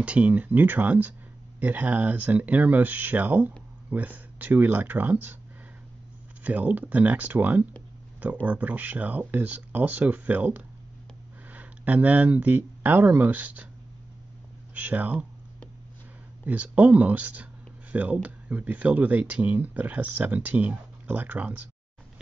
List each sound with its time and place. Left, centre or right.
0.0 s speech: centre
6.4 s speech: centre
14.7 s speech: right
16.4 s speech: centre